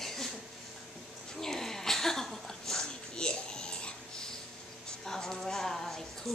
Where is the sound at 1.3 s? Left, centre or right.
Centre.